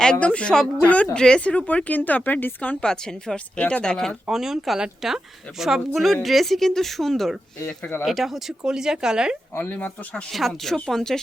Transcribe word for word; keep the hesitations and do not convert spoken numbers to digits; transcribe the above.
একদম সবগুলো ড্রেসের উপর কিন্তু আপনারা ডিসকাউন্ট পাচ্ছেন। ফার্স্ট এটা দেখেন, অনিয়ন কালারটা, সবগুলো ড্রেসই কিন্তু সুন্দর। এই একটা কালার। এটা হচ্ছে কলিজা কালার। অনলি মাত্র সাতশো সাতশো পঞ্চাশ।